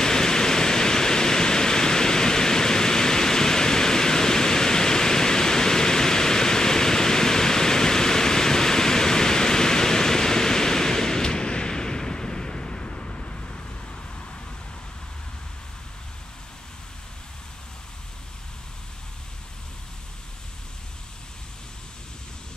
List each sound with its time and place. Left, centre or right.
0.0 s pink noise: left